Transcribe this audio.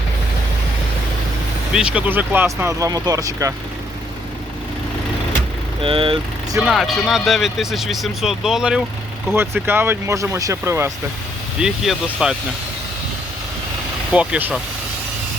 Пічка дуже класна на два моторчика. Ціна 9800 доларів. Кого цікавить, можемо ще привезти. Їх є достатньо. Поки що.